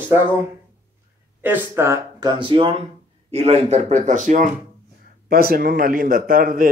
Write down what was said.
Gustado esta canción y la interpretación. Pasen una linda tarde.